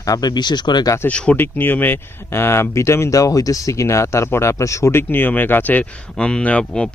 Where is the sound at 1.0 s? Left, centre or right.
Left.